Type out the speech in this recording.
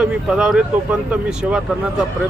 मी पदावर आहे तोपर्यंत मी सेवा करण्याचा प्रयत्न.